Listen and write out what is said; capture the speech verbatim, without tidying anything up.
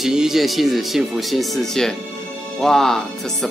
遇见亲子幸福新世界，哇，这。